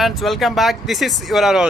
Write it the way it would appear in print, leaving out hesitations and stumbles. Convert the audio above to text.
Friends, welcome back. This is your.